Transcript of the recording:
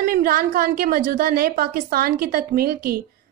इमरान खान के मौजूदा नए पाकिस्तान की तकमील की।